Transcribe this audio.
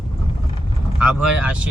Abhay Ashish.